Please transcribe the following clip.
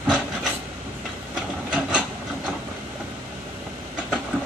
(no speech)